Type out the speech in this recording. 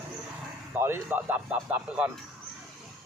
ตอนนี้ดับไปก่อน